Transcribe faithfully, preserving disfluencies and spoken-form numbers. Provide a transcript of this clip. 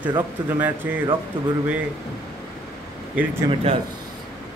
রক্ত জমে আছে, রক্ত বেরোবে, এরিথেমেটাস।